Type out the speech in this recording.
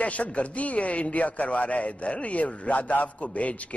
दहशत गर्दी इंडिया करवा रहा है इधर, ये रादाव को भेज के।